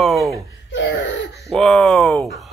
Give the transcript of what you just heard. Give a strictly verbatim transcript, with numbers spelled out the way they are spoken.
Whoa.